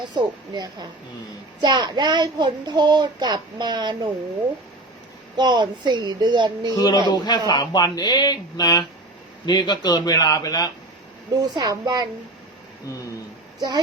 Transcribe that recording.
สุขเนี่ยค่ะ จะได้พ้นโทษกลับมาหนูก่อน4 เดือนนี้ คือเราดูแค่ ไหมคะ 3 วันเองนะ นี่ก็เกินเวลาไปแล้ว ดู3 วัน จะให้